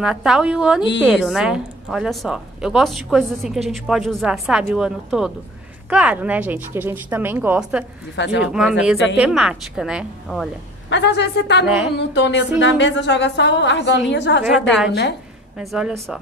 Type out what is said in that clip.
Natal e o ano inteiro, né? Olha só. Eu gosto de coisas assim que a gente pode usar, sabe, o ano todo. Claro, né, gente, que a gente também gosta de fazer de uma mesa temática, né? Olha. Mas às vezes você tá né? No tom neutro da mesa, joga só a argolinha, já deu, né? Mas olha só.